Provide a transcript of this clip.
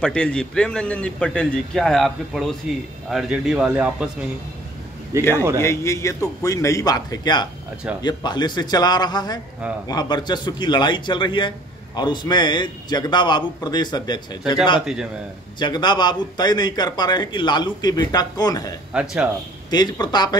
पटेल जी, प्रेम रंजन जी पटेल जी, क्या है आपके पड़ोसी आरजेडी वाले आपस में ही ये क्या हो रहा है? ये तो कोई नई बात है क्या? अच्छा, ये पहले से चला रहा है। हाँ। वहाँ वर्चस्व की लड़ाई चल रही है और उसमें जगदा बाबू प्रदेश अध्यक्ष है। चचा भतीजे में जगदा बाबू तय नहीं कर पा रहे हैं कि लालू के बेटा कौन है। अच्छा, तेज प्रताप।